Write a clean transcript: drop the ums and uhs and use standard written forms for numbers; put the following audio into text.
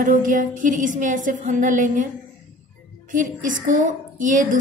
हो गया। फिर इसमें ऐसे फंदा लेंगे, फिर इसको ये।